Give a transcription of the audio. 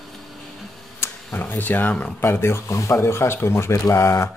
Bueno, es ya con un par de hojas podemos ver la